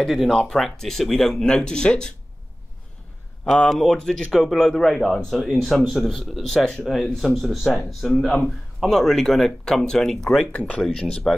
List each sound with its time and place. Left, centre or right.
0.0 s speech: centre
3.4 s speech: centre
10.5 s speech: left